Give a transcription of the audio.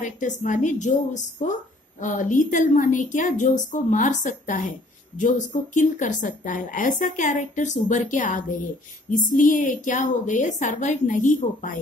Characters माने जो उसको लीथल माने क्या, जो उसको मार सकता है, जो उसको किल कर सकता है, ऐसा कैरेक्टर्स उभर के आ गए। इसलिए क्या हो गए, सर्वाइव नहीं हो पाए।